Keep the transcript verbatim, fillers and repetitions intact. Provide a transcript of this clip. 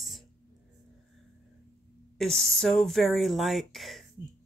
Is so very like.